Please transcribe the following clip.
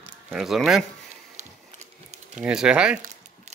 There's little man. Can you say hi?